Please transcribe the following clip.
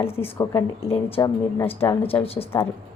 తీసుకోకండి. లేనిచో మీరు నష్టాలను చవిచూస్తారు.